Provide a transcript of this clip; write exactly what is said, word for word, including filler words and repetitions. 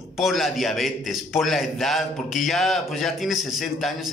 Por la diabetes, por la edad, porque ya, pues ya tiene sesenta años.